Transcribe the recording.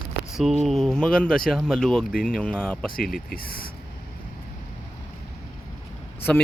So maganda siya, maluwag din yung facilities. Sa